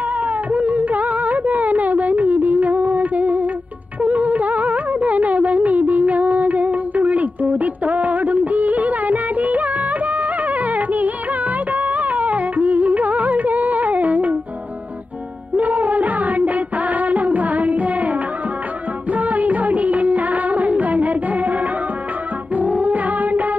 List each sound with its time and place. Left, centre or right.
0.2 s music: right
15.5 s music: right
19.1 s music of bollywood: right
22.6 s music: right